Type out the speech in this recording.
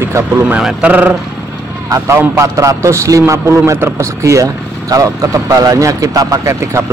30 meter atau 450 meter persegi ya. Kalau ketebalannya kita pakai 13